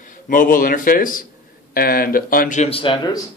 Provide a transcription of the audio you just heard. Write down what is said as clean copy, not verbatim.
Mobile Interface, and I'm Jim Sanders.